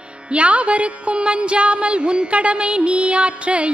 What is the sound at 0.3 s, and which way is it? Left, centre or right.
Music, right.